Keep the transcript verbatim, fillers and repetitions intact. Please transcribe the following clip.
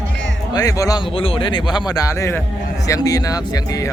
เฮ้ยบ่ร้องกับบ่รู้ได้นี่บ่ธรรมดาเลยนะเสียงดีนะครับ เสียงดีครับ